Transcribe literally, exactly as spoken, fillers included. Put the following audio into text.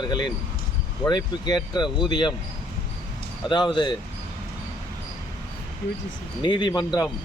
உழைப்புக்கேற்ற ஊதியம், அதாவது நீதிமன்றம்.